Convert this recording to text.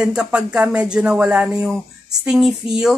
Then kapag ka medyo nawala na yung stingy feel,